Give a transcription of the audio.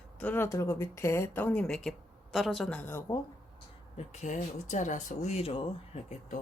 뚫어들고 밑에 떡잎 몇 개 떨어져 나가고 이렇게 웃자라서 위로 이렇게 또.